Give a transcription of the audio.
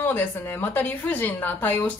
もですね、また理不尽な対応し